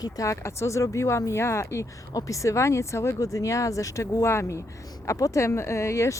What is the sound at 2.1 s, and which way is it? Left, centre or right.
Speech, left.